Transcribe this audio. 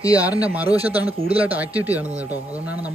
ഈ ആറിന്റെ മറുവശത്താണ് കൂടുതലായിട്ട് ആക്ടിവിറ്റി കാണുന്നത് കേട്ടോ. അതുകൊണ്ടാണ്.